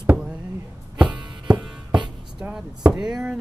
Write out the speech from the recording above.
Play. Started staring.